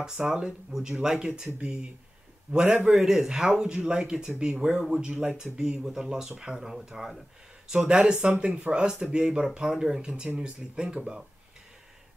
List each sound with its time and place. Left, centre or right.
0.0 s speech: centre